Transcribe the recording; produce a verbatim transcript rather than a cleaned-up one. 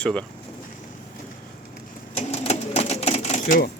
Сюди. Все.